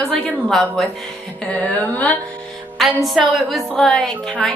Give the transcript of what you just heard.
Was like in love with him. And so it was like, can I